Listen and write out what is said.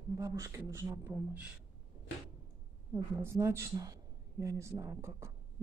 Бабушке нужна помощь. Однозначно. Я не знаю, как.